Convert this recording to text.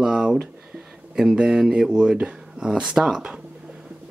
Loud, and then it would stop.